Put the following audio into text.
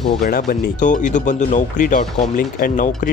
ಹೋಗೋಣ ಬನ್ನಿ. ಸೊ ಇದು ಬಂದು naukri.com link and Naukri.